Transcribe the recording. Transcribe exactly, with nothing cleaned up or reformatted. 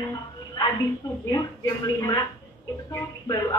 Abis subuh jam lima itu tuh baru.